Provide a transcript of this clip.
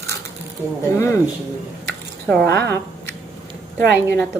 Tinda ni Ate Sheila. Sarap. Try nyo na to.